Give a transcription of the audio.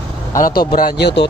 Ano to, brand new.